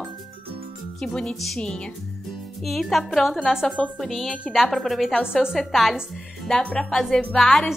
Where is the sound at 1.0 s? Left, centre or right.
Centre.